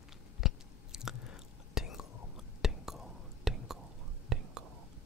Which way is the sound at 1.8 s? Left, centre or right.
Left.